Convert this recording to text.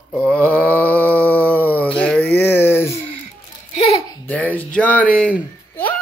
Oh, there he is. There's Johnny.